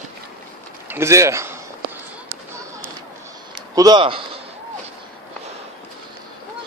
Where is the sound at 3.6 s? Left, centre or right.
Centre.